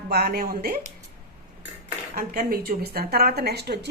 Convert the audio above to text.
బాగానే ఉంది, అందుకని మీకు చూపిస్తాను. తర్వాత నెక్స్ట్ వచ్చి